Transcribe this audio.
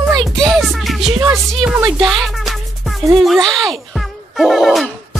Like this! Did you not see one like that? And then that! Oh!